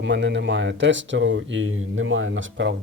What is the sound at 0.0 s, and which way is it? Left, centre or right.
Speech, right.